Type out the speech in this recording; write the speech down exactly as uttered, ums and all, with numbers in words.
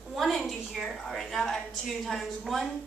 one into here. I'll write it out. I have two times one.